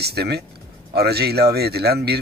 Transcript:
Sistemi araca ilave edilen bir